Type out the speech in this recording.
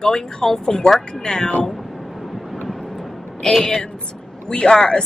Going home from work now, and we are